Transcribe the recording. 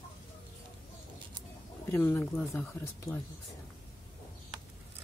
Прямо на глазах расплавился.